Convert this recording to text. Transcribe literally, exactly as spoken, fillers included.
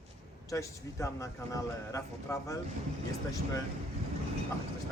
Cześć, witam na kanale Rafo Travel. Jesteśmy... A, ktoś.